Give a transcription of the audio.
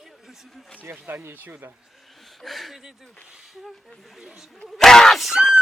Всі ожидання чуда. Я відійду.